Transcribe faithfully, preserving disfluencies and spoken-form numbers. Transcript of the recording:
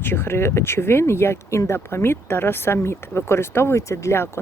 Речовин, як індапамід та торасемід, використовуються для.